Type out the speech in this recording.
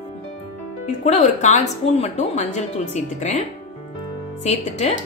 இது கூட ஒரு 1/4 ஸ்பூன் மட்டும் மஞ்சள் தூள் சேர்த்துக்கிறேன். சேர்த்துட்டு